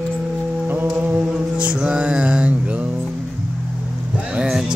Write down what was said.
Old triangle went.